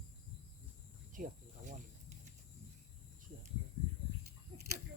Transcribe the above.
เชือกเป็นกระว่อน เชือก